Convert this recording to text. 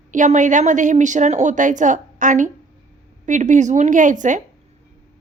या मैद्यामध्ये हे मिश्रण ओतायचं आणि पीठ भिजवून घ्यायचं आहे.